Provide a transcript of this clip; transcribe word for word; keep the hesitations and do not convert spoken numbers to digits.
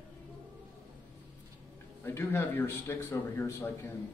I do have your sticks over here so I can.